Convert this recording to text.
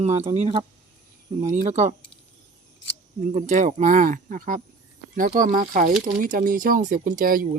มาตรงนี้นะครับ มานี้แล้วก็ ดึงกุญแจออกมานะครับ แล้วก็มาไขตรงนี้จะมีช่องเสียบกุญแจอยู่